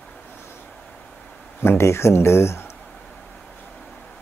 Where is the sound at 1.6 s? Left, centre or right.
Left.